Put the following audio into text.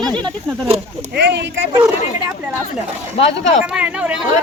बाजू का? माझ्या नवऱ्यानं.